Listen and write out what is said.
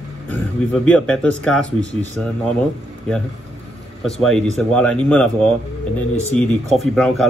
With a bit of battle scars, which is normal. Yeah, that's why it is a wild animal after all. And then you see the coffee brown color.